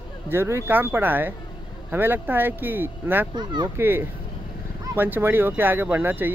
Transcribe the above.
ज़रूरी काम पड़ा है। हमें लगता है कि नागपुर होके पचमढ़ी होके आगे बढ़ना चाहिए।